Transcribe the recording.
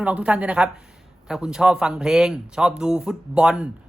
น้องๆทุกท่านด้วยนะครับ ถ้าคุณชอบฟังเพลง ชอบดูฟุตบอล